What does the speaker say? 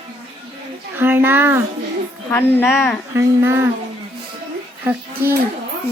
ಹಣ. ಹಣ್ಣ. ಹಣ್ಣ. ಹಕ್ಕಿ.